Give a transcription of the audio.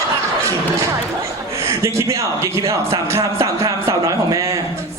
ยังคิดไม่ออกยังคิดไม่ออกสามคำสามคำสาวน้อยของแม่